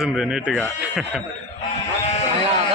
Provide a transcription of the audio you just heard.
ఉంది నీట్గా.